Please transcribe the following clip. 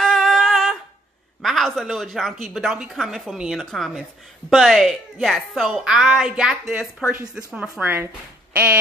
My house a little junky, but don't be coming for me in the comments. But yeah, so I got this, purchased this from a friend, and